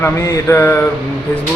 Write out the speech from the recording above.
আমি এটা ফেসবুক।